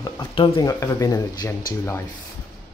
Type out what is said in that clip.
I don't think I've ever been in a Gen 2 Life.